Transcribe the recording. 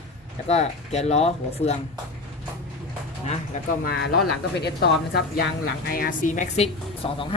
แล้วก็แกนล้อหัวเฟือง นะแล้วก็มาล้อหลังก็เป็น S ตอมนะครับยางหลัง IRC Maxi 225